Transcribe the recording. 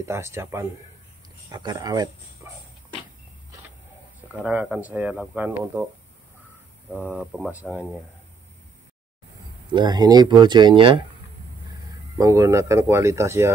Kualitas Japan agar awet. Sekarang akan saya lakukan untuk pemasangannya. Nah, ini ball jointnya menggunakan kualitas yang